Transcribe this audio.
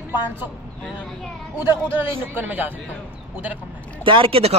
500 उधर, उधर वाली नुक्कड़ में जा सकता हूँ, उधर कम है। तैर के दिखा।